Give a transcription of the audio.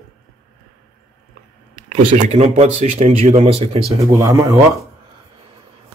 Ou seja, que não pode ser estendida a uma sequência regular maior.